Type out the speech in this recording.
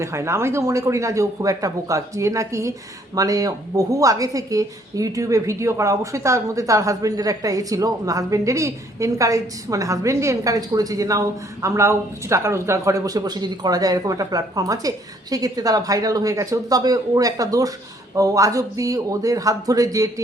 হয় না। আমি তো মনে করি না যে ও খুব একটা বোকা, যে নাকি মানে বহু আগে থেকে ইউটিউবে ভিডিও করা, অবশ্যই তার মধ্যে তার হাজব্যান্ডের একটা এ ছিল, হাজব্যান্ডেরই এনকারেজ, মানে হাজব্যান্ডই এনকারেজ করেছে যে নাও আমরাও কিছু টাকা রোজগার ঘরে বসে বসে যদি করা যায়, এরকম একটা প্ল্যাটফর্ম আছে, সেক্ষেত্রে তারা ভাইরাল হয়ে গেছে। তবে ওর একটা দোষ, ও আজ অব্দি ওদের হাত ধরে যে